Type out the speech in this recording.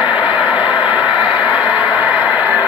(no speech)